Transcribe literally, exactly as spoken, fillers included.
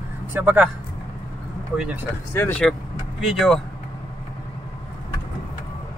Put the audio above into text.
Всем пока. Увидимся в следующем видео.